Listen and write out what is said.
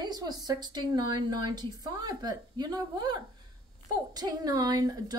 These were $69.95, but you know what? $49.